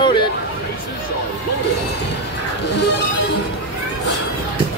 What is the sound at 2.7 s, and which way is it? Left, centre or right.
Music, left.